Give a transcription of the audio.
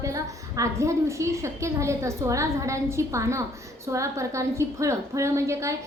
आपल्याला आदल्या दिवशी शक्य झाले तर 16 झाडांची पानं, 16 प्रकारची फळं, फळं म्हणजे काय?